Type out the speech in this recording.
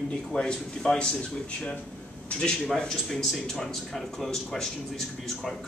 Unique ways with devices which traditionally might have just been seen to answer kind of closed questions. These could be used quite